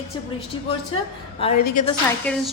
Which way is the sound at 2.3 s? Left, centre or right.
Centre.